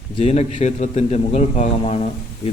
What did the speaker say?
ജൈനക്ഷേത്രത്തിന്റെ മുകൾ ഭാഗമാണ്.